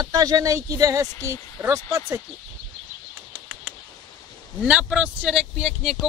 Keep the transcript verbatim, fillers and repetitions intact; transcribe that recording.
Nataženej ti jde hezky, rozpad se ti. Na prostředek pěkně.